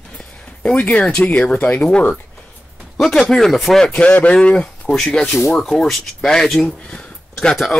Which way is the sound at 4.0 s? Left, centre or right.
Left.